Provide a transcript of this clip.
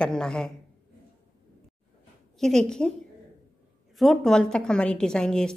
करना है। ये देखिए रो 12 तक हमारी डिज़ाइन ये इस